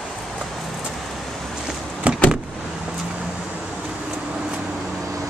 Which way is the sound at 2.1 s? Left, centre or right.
Right.